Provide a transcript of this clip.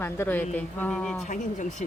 만들어야 돼. 본인이 장인 정신.